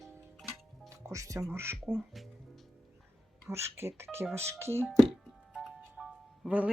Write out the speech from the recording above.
Також в цьому горшку. Горшки такі важкі, великі.